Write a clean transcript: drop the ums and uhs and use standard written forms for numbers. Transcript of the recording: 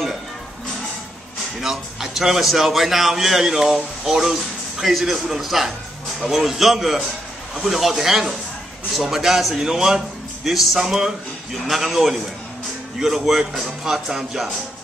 You know, I turn myself right now, yeah, you know, all those craziness put on the side. But when I was younger, I'm pretty hard to handle. So my dad said, you know what? This summer, you're not gonna go anywhere. You're gonna work as a part-time job.